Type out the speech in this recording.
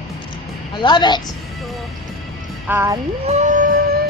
I love it. Cool. I love